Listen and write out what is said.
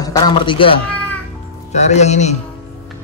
Sekarang nomor 3. Cari yang ini.